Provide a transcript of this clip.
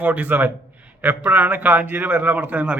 47 എപ്പോഴാണ് കാഞ്ചിയിൽ വിരലമർത്തുന്നതെന്ന്.